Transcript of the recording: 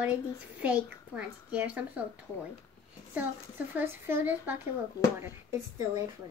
What are these fake plants? They're some sort of toy. So first fill this bucket with water. It's the lid for